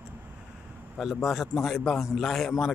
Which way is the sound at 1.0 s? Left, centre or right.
Centre.